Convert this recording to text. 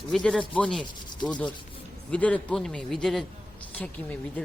Withered Bonnie. Dur dur. Withered Bonnie mi? Withered Chucky mi? Withered.